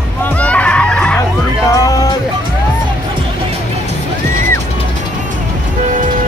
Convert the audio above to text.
ست سری اکال۔